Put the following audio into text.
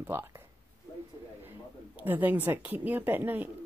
Block. The things that keep me up at night.